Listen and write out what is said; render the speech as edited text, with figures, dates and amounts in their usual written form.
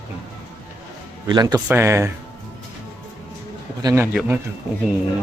วิร้านกาแฟ พนักงานเยอะมากครับโอ้โห